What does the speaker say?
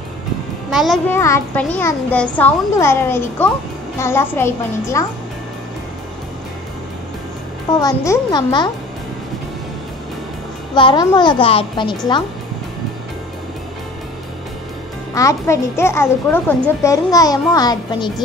மிளகையும் add பண்ணி அந்த sound வர வரைக்கும் நல்லா ஃப்ரை பண்ணிக்கலாம். இப்போ வந்து நம்ம வரமிளகா ஆட் பண்ணிக்கலாம். ஆட் பண்ணிவிட்டு அது கூட கொஞ்சம் பெருங்காயமும் ஆட் பண்ணிக்கலாம்.